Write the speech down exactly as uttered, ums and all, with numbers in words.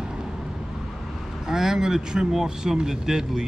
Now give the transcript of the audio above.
I am gonna trim off some of the dead leaves.